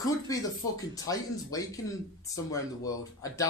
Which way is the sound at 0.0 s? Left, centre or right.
Centre.